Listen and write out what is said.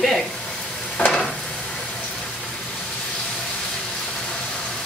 Big.